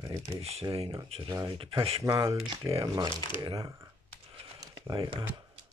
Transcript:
ABC, not today. Depeche Mode, yeah, I might get that later.